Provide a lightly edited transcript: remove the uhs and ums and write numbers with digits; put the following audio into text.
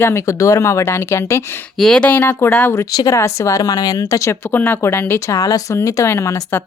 మీకు దూరం అవ్వడానికి. అంటే ఏదైనా కూడా వృశ్చిక రాశి వారు మనం ఎంత చెప్పుకున్నా కూడా అండి చాలా సున్నితమైన మనస్తత్వం.